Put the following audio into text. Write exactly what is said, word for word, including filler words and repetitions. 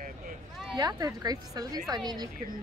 Yeah, they have great facilities. I mean, you can.